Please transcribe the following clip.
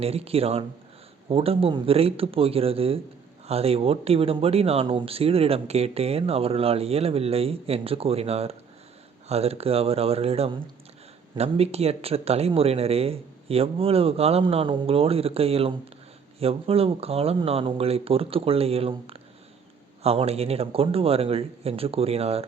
நெரிக்கிறான். உடம்பும் விறைத்து போகிறது. அதை ஓட்டிவிடும்படி நான் உம் சீடரிடம் கேட்டேன், அவர்களால் இயலவில்லை என்று கூறினார். அதற்கு அவர் அவர்களிடம், நம்பிக்கையற்ற தலைமுறையினரே, எவ்வளவு காலம் நான் உங்களோடு இருக்க இயலும்? எவ்வளவு காலம் நான் உங்களை பொறுத்து கொள்ள இயலும்? அவனை என்னிடம் கொண்டு வாருங்கள் என்று கூறினார்.